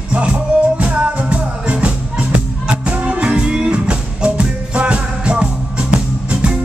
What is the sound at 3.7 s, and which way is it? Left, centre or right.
Music, right.